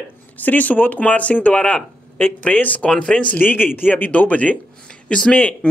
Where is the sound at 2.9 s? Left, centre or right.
Centre.